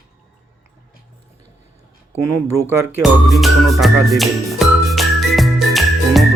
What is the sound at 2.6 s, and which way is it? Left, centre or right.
Speech, centre.